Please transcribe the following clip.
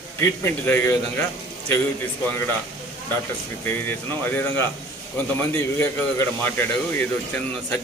Treatment జరిగే విధంగా చర్యలు తీసుకోవాలని కూడా డాక్టర్స్కి తెలియజేస్తున్నాం. అదేవిధంగా కొంతమంది వివేకులు కూడా మాట్లాడారు, ఏదో చిన్న.